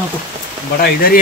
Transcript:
बड़ा इधर ही.